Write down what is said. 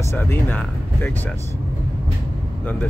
Pasadena, Texas, donde